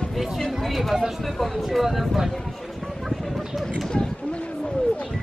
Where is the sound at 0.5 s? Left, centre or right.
Centre.